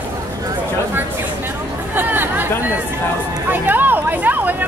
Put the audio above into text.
Done this 1,000 I know.